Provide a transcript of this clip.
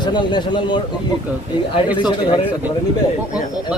National idol হিসেবে ধরে নিবে।